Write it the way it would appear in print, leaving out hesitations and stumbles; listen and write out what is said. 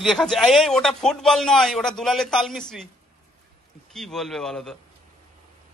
দেখাচ্ছে, এই ওটা ফুটবল নয়, ওটা দুলালের তাল মিশ্রি। কি বলবে বলো তো?